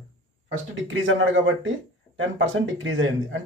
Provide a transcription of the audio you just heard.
First decrease అన్నాడు కాబట్టి 10% decrease అయింది. అంటే.